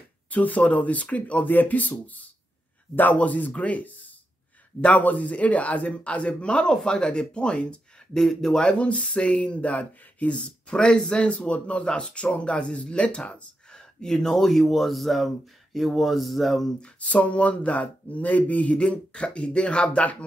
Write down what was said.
Two-thirds of the script, of the epistles. That was his grace. That was his area. As a matter of fact, at a point, they were even saying that his presence was not as strong as his letters. You know, he was someone that maybe he didn't have that